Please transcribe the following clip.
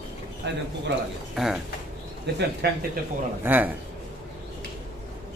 এই দেখেন কোকড়া লাগে। হ্যাঁ। দেখছেন ঠ্যাং থেকে কোকড়া লাগে। হ্যাঁ।